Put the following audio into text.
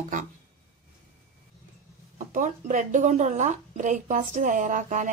നോക്കാം. അപ്പോൾ ബ്രെഡ് കൊണ്ടുള്ള ബ്രേക്ക്ഫാസ്റ്റ് തയ്യാറാക്കാനായി.